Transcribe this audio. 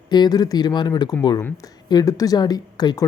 ഏതൊരു തീരുമാനമെടുക്കുമ്പോഴും എടുത്തുചാടി.